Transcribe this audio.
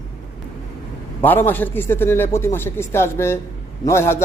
12 মাসের কিস্তিতে নিলে প্রতি মাসে কিস্তি আসবে 9,000।